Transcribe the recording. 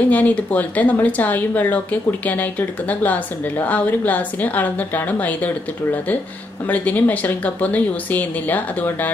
ഞാൻ ഇതുപോലത്തെ നമ്മൾ ചായയും വെള്ളമൊക്കെ കുടിക്കാനായിട്ട് എടുക്കുന്ന ഗ്ലാസ് ഉണ്ടല്ലോ, ആ ഒരു ഗ്ലാസ്സിന് അളന്നിട്ടാണ് മൈദ എടുത്തിട്ടുള്ളത്. നമ്മളിതിന് മെഷറിംഗ് കപ്പൊന്നും യൂസ് ചെയ്യുന്നില്ല, അതുകൊണ്ടാണ്.